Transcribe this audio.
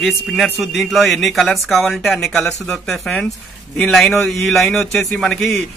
ఈ స్పిన్నర్స్ దీంట్లో ఎన్ని కలర్స్ కావాలంటే అన్ని కలర్స్ దొరుకుతాయి ఫ్రెండ్స్. ఈ లైన్ వచ్చేసి మనకి.